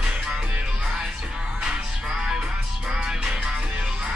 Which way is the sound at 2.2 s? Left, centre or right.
Centre.